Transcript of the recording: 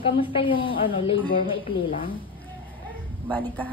Kamusta yung ano, labor? Maikli lang? Bali.